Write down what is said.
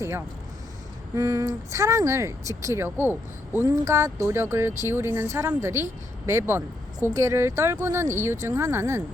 사랑을 지키려고 온갖 노력을 기울이는 사람들이 매번 고개를 떨구는 이유 중 하나는